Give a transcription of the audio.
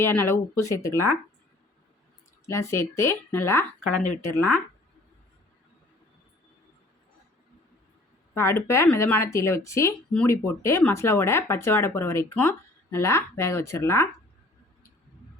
தேவையான அளவு உப்பு சேர்த்துக்கலாம். எல்லாம் சேர்த்து நல்லா கலந்து விட்டுடலாம். இப்போ அடுப்பை மிதமான தீயில வச்சு மூடி போட்டு மசாலாவோட பச்சை வாடை போகிற வரைக்கும் நல்லா வேக வச்சிடலாம்.